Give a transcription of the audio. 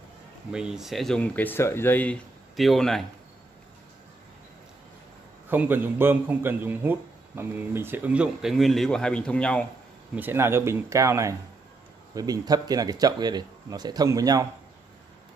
Mình sẽ dùng cái sợi dây tiêu này, không cần dùng bơm, không cần dùng hút, mà mình sẽ ứng dụng cái nguyên lý của hai bình thông nhau. Mình sẽ làm cho bình cao này với bình thấp kia là cái chậu kia để nó sẽ thông với nhau.